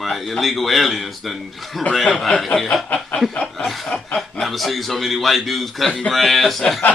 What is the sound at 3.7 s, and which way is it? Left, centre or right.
A man's voice, centre.